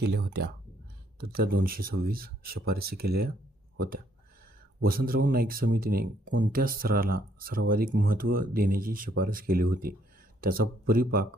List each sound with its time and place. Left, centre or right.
0.0 s speech: right
4.8 s speech: right